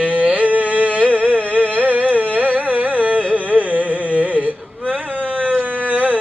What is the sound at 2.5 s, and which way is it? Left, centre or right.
Carnatic music, right.